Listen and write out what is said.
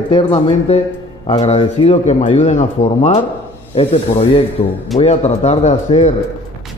Eternamente agradecido que me ayuden a formar este proyecto. Voy a tratar de hacer.